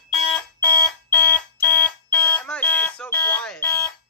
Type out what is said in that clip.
The MIG is so quiet.